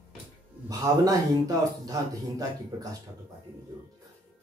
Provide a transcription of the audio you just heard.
भावनाहीनता और सिद्धांतहीनता की प्रकाष्ठा तो पार्टी ने जरूर दिखा।